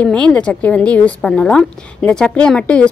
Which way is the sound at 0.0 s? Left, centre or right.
Centre.